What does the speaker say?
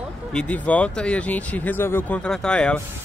Ida e volta, e a gente resolveu contratar ela.